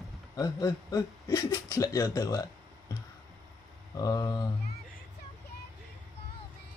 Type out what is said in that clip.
អឺអឺអឺធ្លាក់យកទៅបាទអឺ។